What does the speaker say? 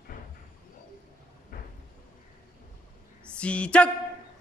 시작!